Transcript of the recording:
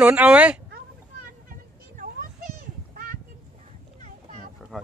นุนเอาไหม ค่